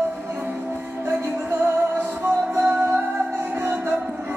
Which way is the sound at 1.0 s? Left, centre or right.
Right.